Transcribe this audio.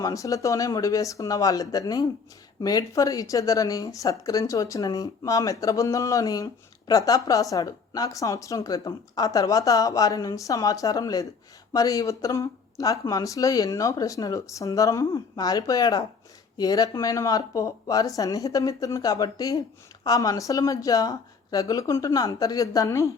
మనసులతోనే ముడివేసుకున్న వాళ్ళిద్దరినీ made for each other అని సత్కరించవచ్చునని మా మిత్రబృందంలోని ప్రతాప్ రాశాడు నాకు సంవత్సరం క్రితం. ఆ తర్వాత వారి నుంచి సమాచారం లేదు. మరి ఈ ఉత్తరం నాకు మనసులో ఎన్నో ప్రశ్నలు. సుందరం మారిపోయాడా? ఏ రకమైన మార్పో? వారి సన్నిహిత మిత్రుని కాబట్టి ఆ మనసుల మధ్య రగులుకుంటున్న అంతర్యుద్ధాన్ని.